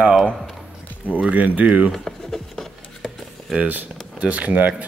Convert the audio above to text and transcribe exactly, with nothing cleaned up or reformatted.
Now, what we're gonna do is disconnect.